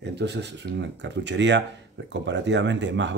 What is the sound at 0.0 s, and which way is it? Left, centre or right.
Speech, right.